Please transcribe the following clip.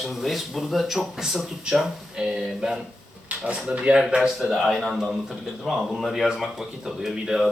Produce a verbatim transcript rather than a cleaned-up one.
Karşınızdayız. Burada çok kısa tutacağım. Ee, ben aslında diğer dersle de aynı anda anlatabilirdim ama bunları yazmak vakit alıyor. Video.